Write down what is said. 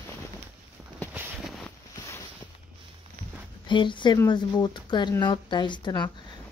फिर से मजबूत करना होता है इस तरह।